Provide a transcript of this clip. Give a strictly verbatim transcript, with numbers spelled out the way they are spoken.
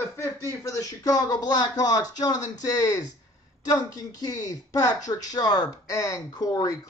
fifty for the Chicago Blackhawks, Jonathan Toews, Duncan Keith, Patrick Sharp, and Corey